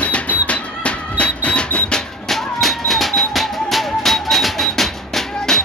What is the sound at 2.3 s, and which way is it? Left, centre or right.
Music, centre.